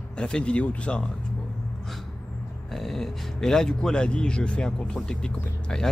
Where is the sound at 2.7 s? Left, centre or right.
Centre.